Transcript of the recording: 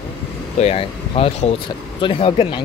对啊，还要头沉，昨天还要更难。